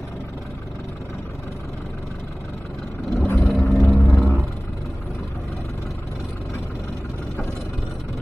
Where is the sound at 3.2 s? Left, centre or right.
Left.